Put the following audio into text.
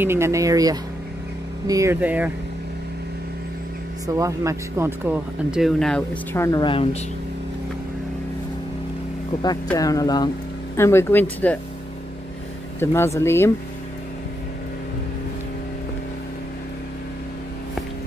Cleaning an area near there. So what I'm actually going to go and do now is turn around, go back down along, and we'll go into the mausoleum.